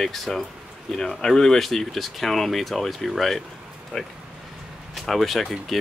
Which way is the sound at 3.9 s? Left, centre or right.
Centre.